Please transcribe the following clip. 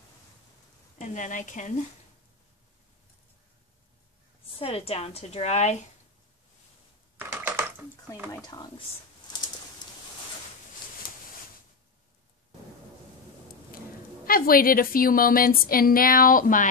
And then I can set it down to dry and clean my tongs. I've waited a few moments and now my